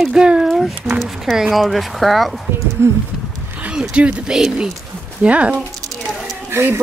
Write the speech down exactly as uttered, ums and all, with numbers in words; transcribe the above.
Girls, I'm just carrying all this crap. Dude, the baby. Yeah. We.